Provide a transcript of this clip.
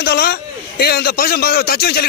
இருந்தாலும் இந்த பசங்க தச்சும்.